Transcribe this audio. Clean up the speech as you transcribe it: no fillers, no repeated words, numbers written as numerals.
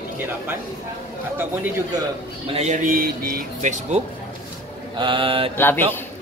38 atau boleh juga melayari di Facebook, TikTok.